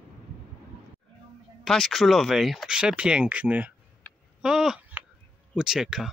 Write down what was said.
Paź królowej, przepiękny. O, ucieka.